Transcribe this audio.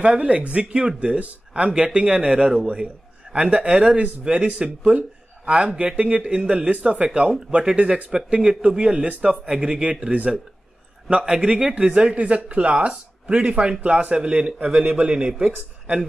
If I will execute this, I'm getting an error over here. And the error is very simple. I am getting it in the list of account, but it is expecting it to be a list of AggregateResult. Now, AggregateResult is a class, predefined class available in Apex, and